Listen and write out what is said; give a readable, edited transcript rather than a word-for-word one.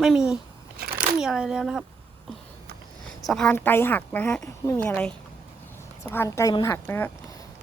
ไม่มีอะไรแล้วนะครับ สะพานไกลหักนะฮะ ไม่มีอะไร สะพานไกลมันหักนะฮะ